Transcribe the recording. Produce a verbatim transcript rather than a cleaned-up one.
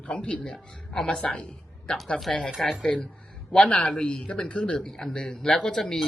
ท้องถิ่นเนี่ยเอามาใส่กับกาแฟกลายเป็นวนารีก็เป็นเครื่องดื่มอีกอันหนึ่งแล้วก็จะมี